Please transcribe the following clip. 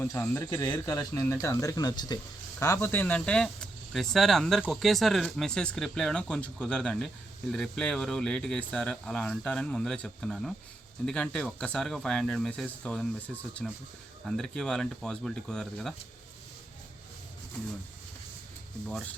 కొంచెం అందరికీ rare collection ఏంటంటే అందరికీ నచ్చుతాయి. కాకపోతే ఏంటంటే ప్రతిసారి అందరికి ఒకేసారి మెసేజ్కి రిప్లై ఇవ్వడం కొంచెం కుదరదండి. వీళ్ళు రిప్లై ఎవరు లేట్గా ఇస్తారు అలా అంటారని ముందరే చెప్తున్నాను. ఎందుకంటే ఒక్కసారిగా 500 మెసేజ్, 1000 మెసేజ్ వచ్చినప్పుడు అందరికీ ఇవ్వాలంటే పాసిబిలిటీ కుదరదు కదా. ఇదిగోండి ఈ బార్డర్.